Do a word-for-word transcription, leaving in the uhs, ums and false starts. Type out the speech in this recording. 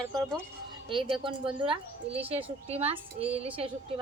করব। এই দেখুন বন্ধুরা, ইলিশের শুকটি মাছ। এই ইলিশের শুকটি।